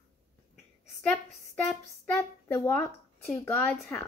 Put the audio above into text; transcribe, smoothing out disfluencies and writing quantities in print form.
Step, step, step, the walk to God's house.